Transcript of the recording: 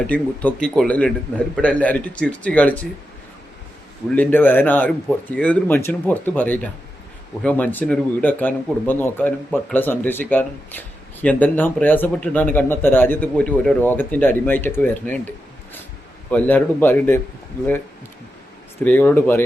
അടിയും കുത്തൊക്കെ കൊള്ളലുണ്ട്. എന്നാലും ഇവിടെ എല്ലാവരും ചിരിച്ച് കളിച്ച് ഉള്ളിന്റെ വേദന ആരും പുറത്ത്, ഏതൊരു മനുഷ്യനും പുറത്ത് പറയില്ല. ഓരോ മനുഷ്യനൊരു വീട് വെക്കാനും കുടുംബം നോക്കാനും മക്കളെ സംരക്ഷിക്കാനും എന്തെല്ലാം പ്രയാസപ്പെട്ടിട്ടാണ് കണ്ണത്തെ രാജ്യത്ത് പോയിട്ട് ഓരോ രോഗത്തിന്റെ അടിമയായിട്ടൊക്കെ വരുന്നുണ്ട്. അപ്പോൾ എല്ലാവരോടും പറയുന്നുണ്ട്, നിങ്ങൾ സ്ത്രീകളോട് പറയും.